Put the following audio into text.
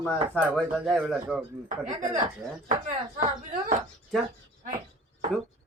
સાહેબ હોય તો જાય ઓલા તો કટી કરે છે. તમે સા પીધો તો? ચા? અહીં. શું?